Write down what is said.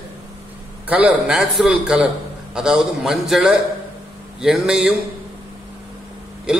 Colour, natural colour, அதாவது மஞ்சளை எண்ணெயும்.